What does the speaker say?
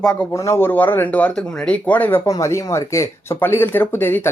பார்க்க போனோம்னா ஒரு வாரம் 2 வாரத்துக்கு முன்னாடி கோடை வெப்பம் அதிகமா இருக்கு, ஸோ பள்ளிகள் திறப்பு தேதி.